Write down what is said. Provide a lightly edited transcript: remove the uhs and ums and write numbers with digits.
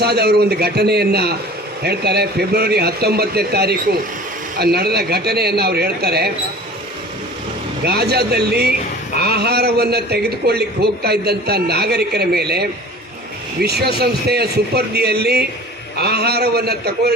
ಪ್ರಸಾದ್ ಅವರು ಒಂದು ಘಟನೆಯನ್ನು ಹೇಳ್ತಾರೆ. ಫೆಬ್ರವರಿ 19ನೇ ತಾರೀಕು ಆ ನಡೆದ ಘಟನೆಯನ್ನು ಅವ್ರು ಹೇಳ್ತಾರೆ. ಗಾಜಾದಲ್ಲಿ ಆಹಾರವನ್ನು ತೆಗೆದುಕೊಳ್ಳಿಕ್ಕೆ ಹೋಗ್ತಾ ಇದ್ದಂಥ ನಾಗರಿಕರ ಮೇಲೆ ವಿಶ್ವಸಂಸ್ಥೆಯ ಸುಪರ್ದಿಯಲ್ಲಿ ಆಹಾರವನ್ನು.